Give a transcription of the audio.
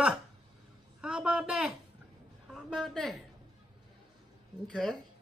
How about that? How about that? Okay.